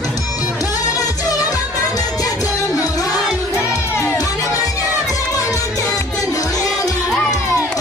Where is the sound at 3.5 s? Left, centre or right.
Left.